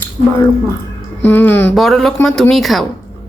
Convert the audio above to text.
বড় লোকমা। বড় লোকমা তুমিই খাও।